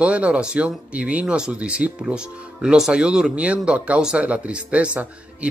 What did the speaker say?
De la oración y vino a sus discípulos, los halló durmiendo a causa de la tristeza y